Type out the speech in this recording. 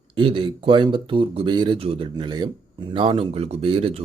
இது கோயம்புத்தூர் குபேர ஜோதிட நிலையம். நான் உங்கள் குபேர.